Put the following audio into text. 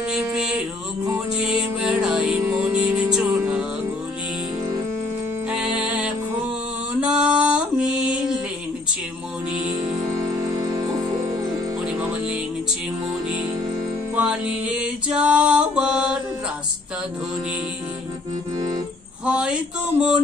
পেয়েও খুঁজে বেড়াই মনের চোরাগুলি। এখন আমি লেংচে মরি, ওরে বাবা লেংচে মরি, পালিয়ে যাওয়ার রাস্তা ধরি। হয়তো মন।